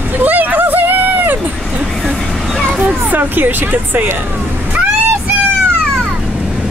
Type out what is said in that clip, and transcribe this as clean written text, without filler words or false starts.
Legoland! That's so cute, she could see it.